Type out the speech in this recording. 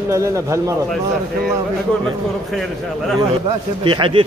لنا بهالمرض. بارك الله فيك. أقول مذكور بخير ان شاء الله. في حديث.